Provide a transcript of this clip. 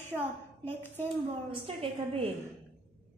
Russia, Luxembourg. Master kay kabi.